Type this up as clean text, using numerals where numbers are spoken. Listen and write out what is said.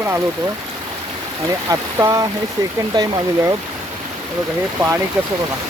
पण आलो होतो आणि आत्ता हे सेकंड टाईम आलेलो आहोत. हे बघा, हे पाणी कसं बघा.